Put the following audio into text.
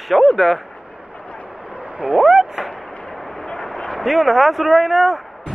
Shoulder? What? You in the hospital right now?